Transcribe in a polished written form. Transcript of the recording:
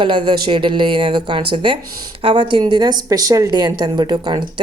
Colour ಶೇಡಲ್ಲಿ ಏನಾದರೂ ಕಾಣಿಸಿದ್ರೆ ಆವತ್ತಿನ ದಿನ ಸ್ಪೆಷಲ್ ಡೇ ಅಂತ ಅಂದ್ಬಿಟ್ಟು ಕಾಣುತ್ತೆ.